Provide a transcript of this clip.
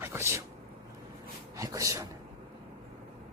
아이고 시원. 아이고 시원해.